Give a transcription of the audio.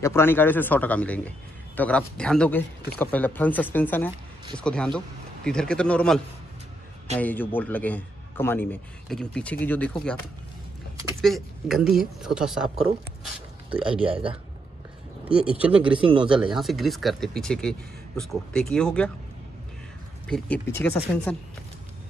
या पुरानी गाड़ियों से 100 टका मिलेंगे। तो अगर आप ध्यान दोगे तो इसका पहले फ्रंट सस्पेंशन है, इसको ध्यान दो। तो इधर के तो नॉर्मल है ये जो बोल्ट लगे हैं कमानी में, लेकिन पीछे की जो देखोगे आप इस पर गंदी है, इसको थोड़ा साफ करो तो आइडिया आएगा। ये एक्चुअल में ग्रीसिंग नोजल है, यहाँ से ग्रीस करते पीछे के उसको। तो एक ये हो गया, फिर ये पीछे का सस्पेंशन।